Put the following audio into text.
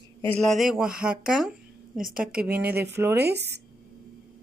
Es la de Oaxaca, esta que viene de flores.